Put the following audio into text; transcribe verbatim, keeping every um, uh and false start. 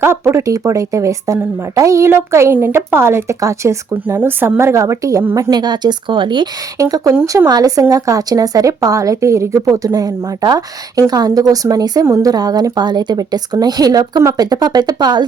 అప్పుడు టీ పొడి అయితే వేస్తానమాట. ఈ లోపుగా ఏంటంటే పాలు అయితే కాచేసుకుంటున్నాను. సమ్మర్ కాబట్టి ఎమ్మటనే కాచేసుకోవాలి. ఇంకా కొంచెం ఆలస్యంగా కాచినా సరే పాలైతే ఇరిగిపోతున్నాయి అనమాట. ఇంకా అందుకోసం అనేసి ముందు రాగానే పాలైతే పెట్టేసుకున్నా. ఈ లోపుగా మా పెద్ద పాప అయితే పాలు.